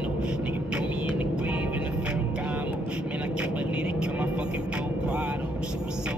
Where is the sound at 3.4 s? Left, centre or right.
Centre.